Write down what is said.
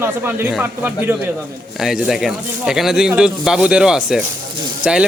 আছে panjabi, part to part video পেয়ে যাবেন। এই যে দেখেন, এখানে কিন্তু বাবুদেরও আছে, চাইলে।